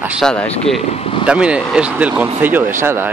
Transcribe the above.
A Sada, es que también es del concello de Sada.